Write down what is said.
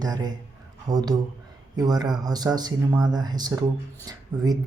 ಹೌದು, ಇವರ ಹೊಸ ಸಿನಿಮಾದ ಹೆಸರು.